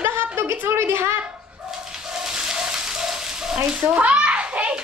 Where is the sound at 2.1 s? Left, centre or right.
Centre.